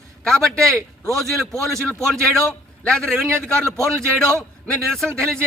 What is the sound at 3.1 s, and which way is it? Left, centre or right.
Speech, right.